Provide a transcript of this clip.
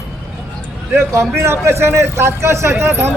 जे combing operation आहे, तात्काळ शासनाने थांबवावं.